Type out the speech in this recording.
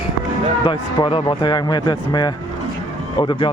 Dość sporo, bo tak jak mówię, to jest moje ulubione.